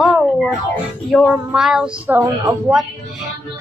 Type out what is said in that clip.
Your milestone of what.